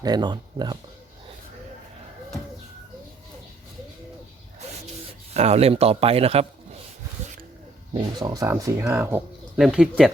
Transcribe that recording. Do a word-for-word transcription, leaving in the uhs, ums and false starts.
แน่นอนนะครับ อ้าวเล่มต่อไปนะครับ หนึ่ง สอง สาม สี่ ห้า หก เล่มที่เจ็ด